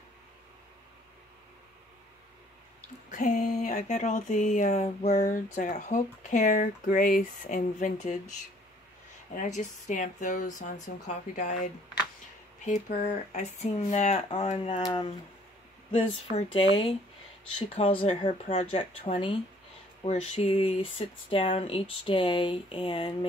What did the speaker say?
Okay, I got all the words. I got hope, care, grace, and vintage. And I just stamped those on some coffee dyed paper. I seen that on Liz for a Day. She calls it her Project 20, where she sits down each day and